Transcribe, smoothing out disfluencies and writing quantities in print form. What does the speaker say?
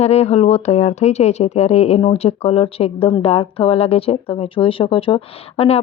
જ્યારે હલવો તૈયાર થઈ જાય છે ત્યારે એનો જે કલર છે એકદમ ડાર્ક થવા લાગે છે, તમે જોઈ શકો છો. અને.